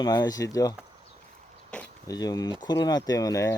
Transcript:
많으시죠? 요즘 코로나 때문에.